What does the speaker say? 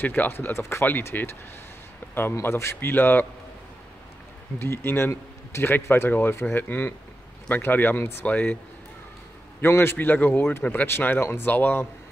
Geachtet als auf Qualität, als auf Spieler, die ihnen direkt weitergeholfen hätten. Ich meine, klar, die haben zwei junge Spieler geholt mit Brettschneider und Sauer.